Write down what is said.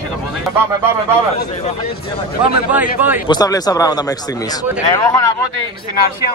Πάμε, πάμε, πάμε. Πάμε, πάει, πάει. Πώς τα βλέπεις τα πράγματα μέχρι στιγμής; Εγώ έχω να πω ότι στην αρχή.